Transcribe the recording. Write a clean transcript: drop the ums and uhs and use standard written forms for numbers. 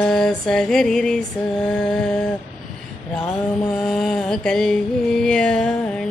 సగరిరిస Rama Kalyana.